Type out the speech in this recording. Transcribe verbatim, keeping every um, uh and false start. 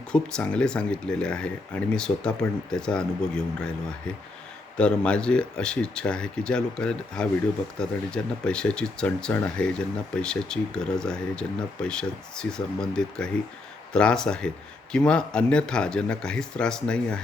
खूप चांगले सांगितलेले आहे आणि मी स्वतः पण त्याचा अनुभव घेऊन राहिलो आहे. तर माझी अशी इच्छा आहे की ज्या लोकांना हा व्हिडिओ बघतात आणि ज्यांना पैशाची चणचण आहे, ज्यांना पैशाची गरज आहे, ज्यांना पैशाशी संबंधित काही त्रास आहेत किंवा अन्यथा ज्यांना काहीच त्रास नाही आहे.